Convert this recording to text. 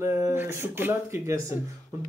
Schokolade gegessen. Und